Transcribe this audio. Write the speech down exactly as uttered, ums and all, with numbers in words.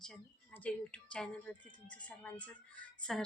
माझ्या यूट्यूब चॅनलवरती तुमचं सर्वांचं सहर्ष.